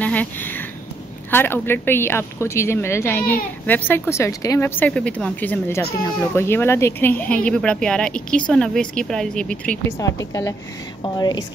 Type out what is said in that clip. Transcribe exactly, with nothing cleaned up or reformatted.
है। हर आउटलेट पे ये आपको चीज़ें मिल जाएंगी। वेबसाइट को सर्च करें, वेबसाइट पे भी तमाम चीज़ें मिल जाती हैं आप लोगों को। ये वाला देख रहे हैं, ये भी बड़ा प्यारा, इक्कीस सौ नब्बे इसकी प्राइस, ये भी three piece article है और इसकी।